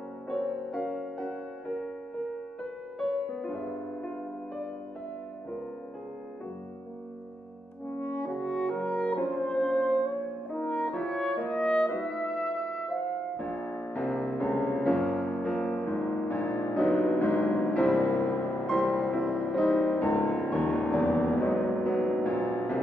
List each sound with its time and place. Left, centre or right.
0.3 s music: centre
3.0 s music: centre
8.0 s french horn: left
12.2 s music: centre
13.4 s music: left
14.8 s music: centre
15.8 s music: left
16.7 s music: centre
20.0 s music: left
20.5 s music: centre
22.3 s music: left